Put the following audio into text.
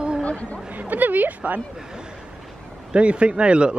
But the view's fun. Don't you think they look